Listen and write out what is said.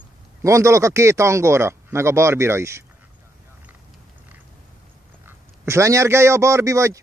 Gondolok a két angolra, meg a Barbira is. Most lenyergelje a Barbi, vagy?